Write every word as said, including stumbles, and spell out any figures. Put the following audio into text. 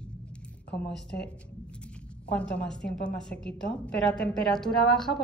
Como este, cuanto más tiempo más sequito, pero a temperatura baja.